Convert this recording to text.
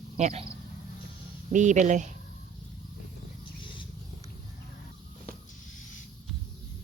เนี่ย บี้ไปเลย